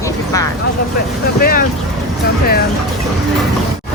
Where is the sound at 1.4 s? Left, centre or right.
Left.